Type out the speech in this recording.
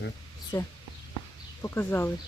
Все. Показали.